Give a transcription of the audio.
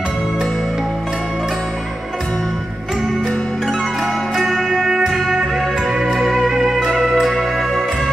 (no speech)